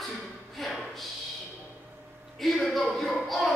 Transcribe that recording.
To perish. Even though you're on